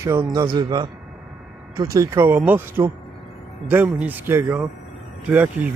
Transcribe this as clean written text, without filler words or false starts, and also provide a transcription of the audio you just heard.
Się on nazywa. Tutaj koło mostu Dębnickiego, tu jakiś